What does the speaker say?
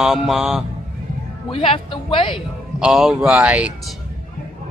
Mama. We have to wait. All right.